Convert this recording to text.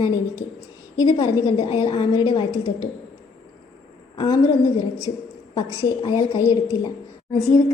എനിക്ക്. ഇത് പറഞ്ഞുകൊണ്ട് അയാൾ ആമിറുടെ വയറ്റിൽ തൊട്ടു. ആമിർ ഒന്ന് വിറച്ചു. പക്ഷേ അയാൾ കൈയെടുത്തില്ല. മജീദ്.